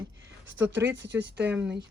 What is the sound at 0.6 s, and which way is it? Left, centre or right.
Speech, centre.